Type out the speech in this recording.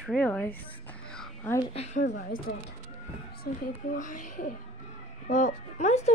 I realized that some people are here. Well, most of